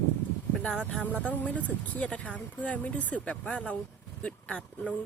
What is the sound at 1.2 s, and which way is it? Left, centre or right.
Speech, left.